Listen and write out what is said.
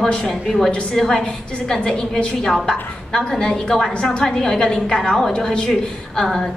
或旋律，我就是会跟着音乐去摇摆，然后可能一个晚上突然间有一个灵感，然后我就会去。